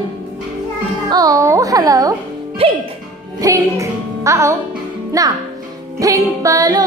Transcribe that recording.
Oh, hello. Pink. Pink. Uh-oh. Now, pink balloon.